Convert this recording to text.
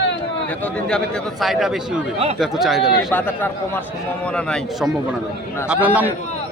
যতদিন যাবে তত চাহিদা বেশি হবে। এত চাহিদা বেশি। এই বাজারটা আর কমার সম্ভাবনা নাই। সম্ভাবনা নেই। আপনার নাম?